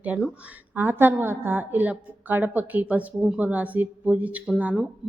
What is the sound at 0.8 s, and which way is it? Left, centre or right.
A woman's voice, right.